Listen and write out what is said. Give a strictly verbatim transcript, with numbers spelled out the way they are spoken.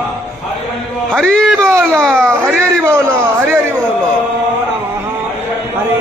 Hari ବୋଲ, ହରି ହରି ବୋଲ, ହରି ହରି ବୋଲ।